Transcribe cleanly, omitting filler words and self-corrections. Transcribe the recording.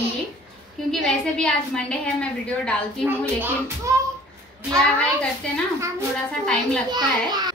क्योंकि वैसे भी आज मंडे है, मैं वीडियो डालती हूँ, लेकिन DIY करते ना थोड़ा सा टाइम लगता है।